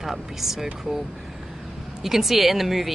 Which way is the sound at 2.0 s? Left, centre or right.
Centre.